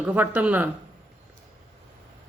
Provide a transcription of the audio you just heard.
পারতাম না।